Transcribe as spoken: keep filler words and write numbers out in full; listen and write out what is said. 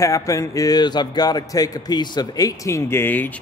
Happen is I've got to take a piece of eighteen gauge.